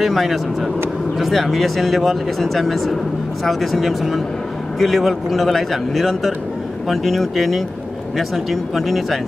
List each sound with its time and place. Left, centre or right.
0.0 s speech: centre